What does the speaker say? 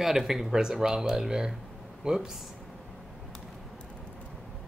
I didn't finger press the wrong button there. Whoops.